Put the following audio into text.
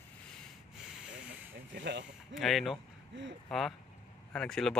Ayun sila. Ayun oh. Ha? Ah, nagsilaba.